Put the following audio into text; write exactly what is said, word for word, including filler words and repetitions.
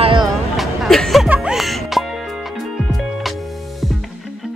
哦。